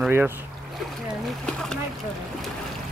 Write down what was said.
Her ears. Yeah, and you can cut them out of it.